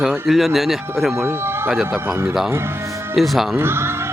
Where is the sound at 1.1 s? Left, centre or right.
Right.